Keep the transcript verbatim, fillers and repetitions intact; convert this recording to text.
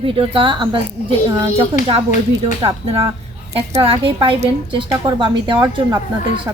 ভিডিওটা আমরা যখন যাবো ওই ভিডিওটা আপনারা একটার আগেই পাইবেন, চেষ্টা করবো আমি দেওয়ার জন্য আপনাদের সাথে।